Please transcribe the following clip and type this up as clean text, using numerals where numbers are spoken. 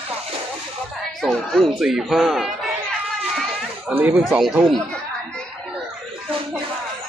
2 ทุ่ม 45อันนี้เพิ่ง2 ทุ่ม